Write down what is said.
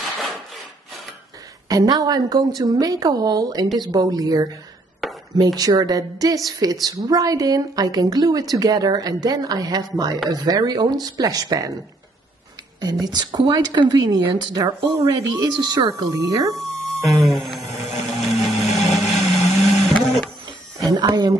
And now I'm going to make a hole in this bolier. Make sure that this fits right in. I can glue it together and then I have my very own splash pan. And it's quite convenient. There already is a circle here. And I am